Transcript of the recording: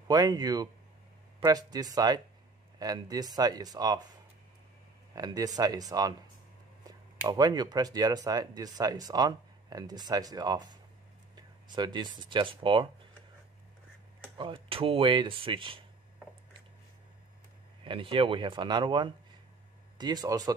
When you press this side, and this side is off, and this side is on. But when you press the other side, this side is on and this side is off. So this is just for a two-way switch. And here we have another one. This also